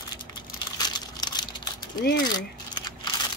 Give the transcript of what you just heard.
There.